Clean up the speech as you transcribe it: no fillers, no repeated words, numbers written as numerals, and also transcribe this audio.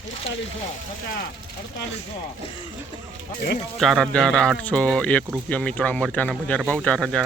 4800, 50, 4800. 4801 રૂપિયા મિત્રો આ મરચાના બજાર ભાવ. 4000.